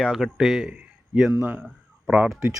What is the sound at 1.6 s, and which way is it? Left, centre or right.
Speech, centre.